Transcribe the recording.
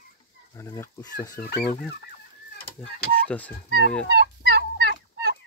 Mana bu yoqqa uchtasi yotib olgan. Bu yoqqa uchtasi boya.